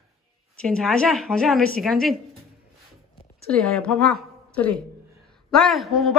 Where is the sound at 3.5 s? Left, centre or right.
Centre.